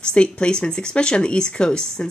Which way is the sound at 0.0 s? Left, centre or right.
Centre.